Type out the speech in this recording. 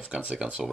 В конце концов.